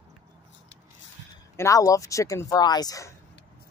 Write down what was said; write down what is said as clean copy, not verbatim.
And I love chicken fries.